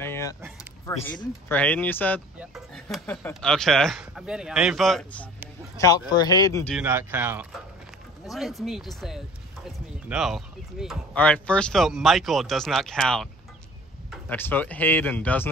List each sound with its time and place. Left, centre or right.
0.0 s a sound: centre
1.0 s speech: centre
1.5 s speech: centre
5.8 s speech: centre
6.7 s speech: centre